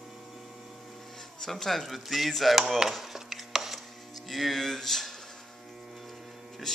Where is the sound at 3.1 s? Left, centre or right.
Centre.